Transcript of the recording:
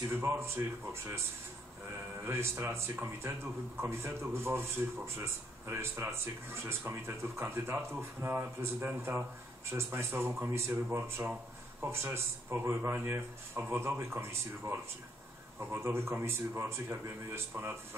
Wyborczych, poprzez rejestrację komitetów wyborczych, poprzez rejestrację przez komitetów kandydatów na prezydenta przez Państwową Komisję Wyborczą, poprzez powoływanie obwodowych komisji wyborczych. Obwodowych komisji wyborczych, jak wiemy, jest ponad